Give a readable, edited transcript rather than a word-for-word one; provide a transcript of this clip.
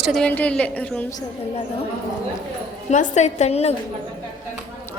ಅದೇನ್ರಿ ಇಲ್ಲಿ ರೂಮ್ಸ್ ಅದೆಲ್ಲ ಅದಾವ. ಮಸ್ತ್ ಐತೆ, ತಣ್ಣಗೆ.